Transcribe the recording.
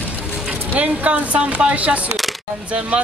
年間参拝者数3000万。